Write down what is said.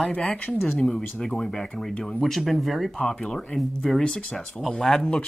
Live-action Disney movies that they're going back and redoing, which have been very popular and very successful. Aladdin looks